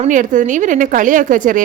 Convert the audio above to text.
എടുത്തതിന് ഇവരെന്നെ കളിയാക്കുക ചെറിയ.